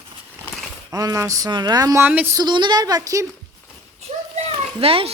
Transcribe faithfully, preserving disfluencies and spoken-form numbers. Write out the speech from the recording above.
Ondan sonra Muhammed suluğunu ver bakayım. Ver.